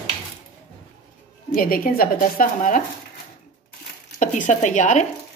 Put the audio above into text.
ये देखें ज़बरदस्त हमारा पतीसा तैयार है।